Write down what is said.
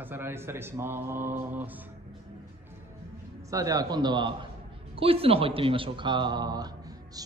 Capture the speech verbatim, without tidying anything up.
飾られしたりします。さあ、では今度は更衣室の方行ってみましょうか。